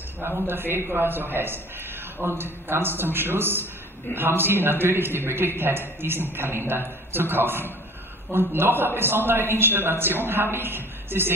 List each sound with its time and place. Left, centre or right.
0.2 s a man's voice: right